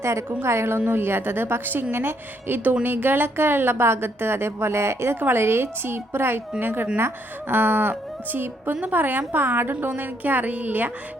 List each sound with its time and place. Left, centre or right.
0.0 s a woman's voice: right
0.4 s a woman's voice: right
0.9 s a woman's voice: right
5.2 s a woman's voice: right
8.7 s a woman's voice: right